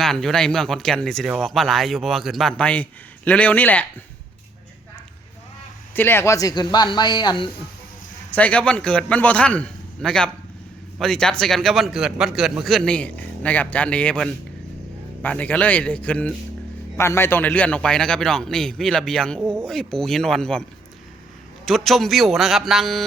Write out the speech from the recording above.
งานอยู่ในเมืองขอนแก่นนี่สิได้ออกมาหลายอยู่เพราะว่าขึ้นบ้านใหม่เร็วๆนี่แหละ ที่แรกว่าสิขึ้นบ้านใหม่อัน ใส่กับวันเกิดมันบ่ทันนะครับ ว่าสิจัดใส่กันกับวันเกิดวันเกิดเมื่อคืนนี้นะครับจานเอเพิ่น บ้านนี้ก็เลยได้ขึ้น บ้านใหม่ต้องได้เลื่อนออกไปนะครับพี่น้องนี่มีระเบียงโอ้ยปูหินอ่อนพร้อม จุดชมวิวนะครับนั่ง